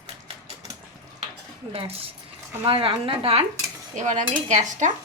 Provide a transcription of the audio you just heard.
ব্যাস, আমার রান্না ডান। এবার আমি গ্যাসটা